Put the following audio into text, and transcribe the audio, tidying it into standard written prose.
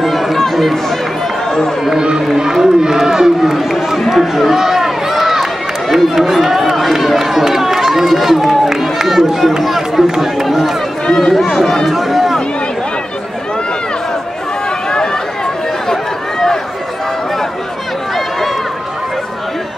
Place earlier this evening's steeplechase. Ray Brown of Legacy of Chico State distance runner. He's in second.